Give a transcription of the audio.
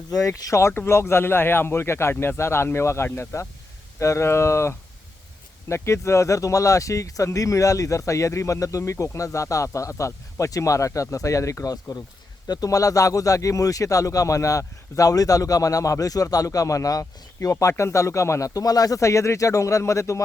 जो एक short blog झालेला आहे आंबोळक्या काढण्याचा, रानमेवा काढण्याचा. तर नक्कीच जर तुम्हाला अशी संधी मिळाली, जर सह्याद्रीमधनं तुम्ही कोकणात जात असाल, पश्चिम महाराष्ट्रातनं सह्याद्री क्रॉस करून, तर तुम्हाला जागोजागी मुळशी तालुका म्हणा, जावळी तालुका म्हणा, महाबळेश्वर तालुका म्हणा किंवा पाटण तालुका म्हणा, तुम्हाला असं सह्याद्रीच्या डोंगरांमध्ये तुम्हाला.